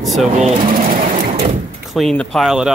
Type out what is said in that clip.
So we'll clean the pilot